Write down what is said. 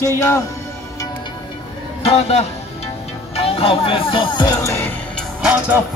Yeah, 사랑한다. Come Mr. Philly on the.